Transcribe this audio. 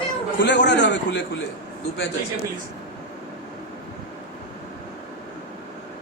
খুলে ঘোরাতে হবে, খুলে খুলে দু প্যাচ আছে।